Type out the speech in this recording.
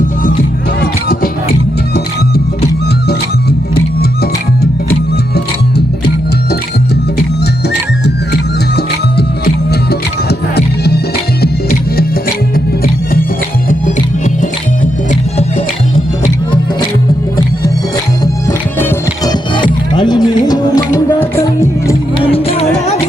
అలివేలు మంగ తల్లి అందాల.